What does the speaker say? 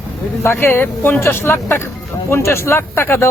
তাকে 50 লাখ টাকা, 50 লাখ টাকা দেওয়া।